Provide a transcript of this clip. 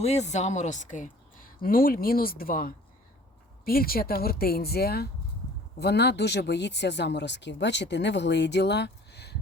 Були заморозки 0, мінус 2. Пільчата гортензія, вона дуже боїться заморозків. Бачите, не вгледіла.